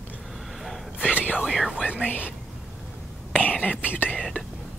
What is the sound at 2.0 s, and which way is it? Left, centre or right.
Speech, left.